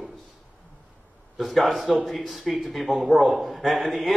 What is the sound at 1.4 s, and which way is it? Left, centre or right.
A man's voice, centre.